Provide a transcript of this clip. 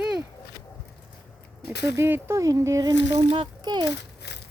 Ito dito, hindi rin lumaki.